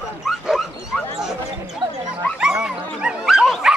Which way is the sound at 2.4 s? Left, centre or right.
Centre.